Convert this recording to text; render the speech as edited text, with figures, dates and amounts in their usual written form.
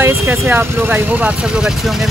Guys कैसे आप लोग, I hope आप सब लोग अच्छे होंगे।